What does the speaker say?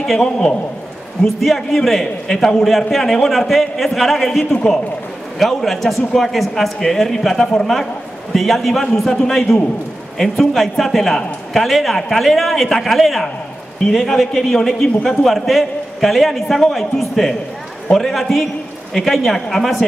Egongo. Guztiak libre eta gure artean egon arte ez gara geldituko. Gaur Altsasukoak ez aske herri plataformak deialdi bat luzatu nahi du. Entzun gaitzatela, kalera, kalera eta kalera! Bidegabekeri honekin bukatu arte kalean izango gaituzte. Horregatik, ekainak 16.